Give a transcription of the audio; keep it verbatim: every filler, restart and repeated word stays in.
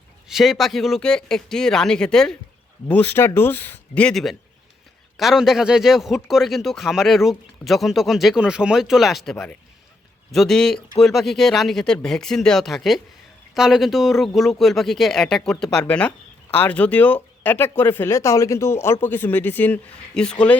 সেই পাখিগুলোকে একটি রানীক্ষেতের বুস্টার ডোজ দিয়ে দিবেন। কারণ দেখা যায় যে হুট করে কিন্তু খামারের রোগ যখন তখন যে কোনো সময় চলে আসতে পারে। যদি কোয়েল পাখিকে রানীক্ষেতের ভ্যাকসিন দেওয়া থাকে, তাহলে কিন্তু রোগগুলো কোয়েল পাখিকে অ্যাটাক করতে পারবে না। আর যদিও অ্যাটাক করে ফেলে, তাহলে কিন্তু অল্প কিছু মেডিসিন ইউজ করলেই।